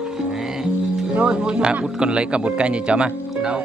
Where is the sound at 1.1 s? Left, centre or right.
Right.